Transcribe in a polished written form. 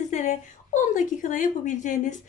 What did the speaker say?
Sizlere 10 dakikada yapabileceğiniz